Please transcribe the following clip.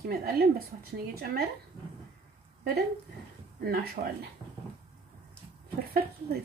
ይመጣልን በሷችን እየጨመረን በደንብ እናሸዋለን። ፍርፍር።